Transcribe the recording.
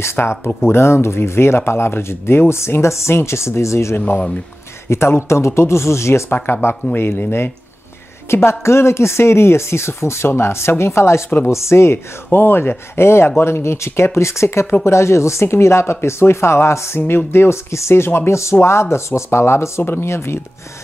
Está procurando viver a palavra de Deus, ainda sente esse desejo enorme e está lutando todos os dias para acabar com ele, né? Que bacana que seria se isso funcionasse. Se alguém falar isso para você, olha, agora ninguém te quer, por isso que você quer procurar Jesus. Você tem que virar para a pessoa e falar assim: meu Deus, que sejam abençoadas suas palavras sobre a minha vida.